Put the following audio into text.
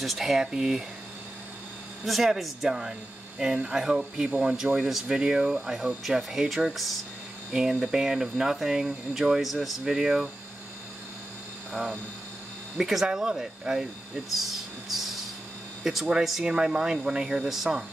Just happy it's done. And I hope people enjoy this video. I hope Jeff Hatrix and the Band of Nothing enjoys this video. Because I love it. It's what I see in my mind when I hear this song.